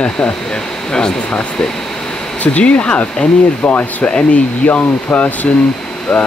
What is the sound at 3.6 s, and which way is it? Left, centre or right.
Speech, left.